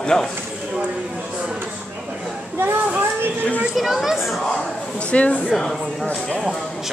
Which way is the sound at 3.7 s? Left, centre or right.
Centre.